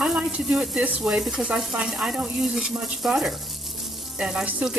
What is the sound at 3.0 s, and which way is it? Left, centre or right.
Frying, centre.